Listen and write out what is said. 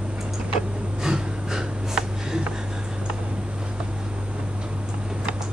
(no speech)